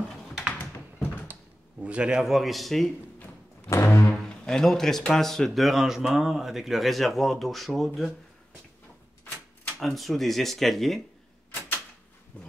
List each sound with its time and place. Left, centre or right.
0.3 s typing: centre
1.2 s a sound: right
1.9 s speech: centre
2.2 s speech: centre
3.7 s music: left
4.5 s speech: centre
9.8 s speech: centre
12.3 s vehicle: left